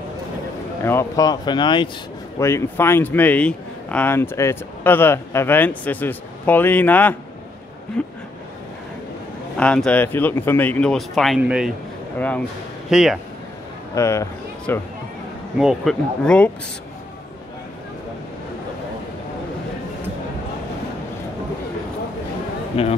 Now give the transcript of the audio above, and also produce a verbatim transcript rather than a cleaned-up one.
You know, Park for Night, where you can find me and at other events. This is Paulina. And uh, if you're looking for me, you can always find me around here. Uh, so, more equipment, ropes. You know.